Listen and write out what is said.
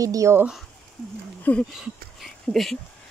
Video.